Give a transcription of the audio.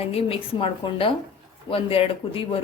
Mix ಮಾಡ್ಕೊಂಡು ಒಂದೆರಡು ಕುದಿ.